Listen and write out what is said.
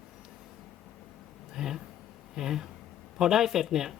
นะฮะพอได้เสร็จเนี่ย